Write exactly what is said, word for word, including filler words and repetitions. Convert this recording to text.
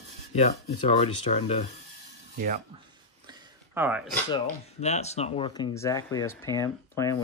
Yeah, it's already starting to. Yeah. All right, so that's not working exactly as planned.